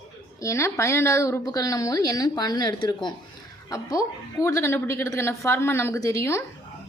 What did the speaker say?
ஏன்னா 12வது உறுப்புகள்னும் போது என்ன 12ன்னு எடுத்திருக்கோம். அப்போது கூடுதல் கண்டுபிடிக்கிறதுக்கான ஃபார்முலா நமக்கு தெரியும்.